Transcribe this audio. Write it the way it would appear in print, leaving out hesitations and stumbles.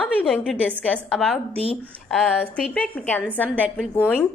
We're going to discuss about the feedback mechanism that will going